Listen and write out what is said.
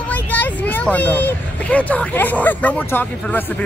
Oh my gosh, really? It's fun though. I can't talk anymore. No more talking for the rest of the video.